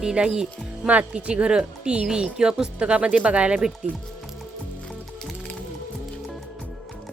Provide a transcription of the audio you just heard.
ही मातीची घरं TV किंवा पुस्तकामध्ये बघायला भेटतील.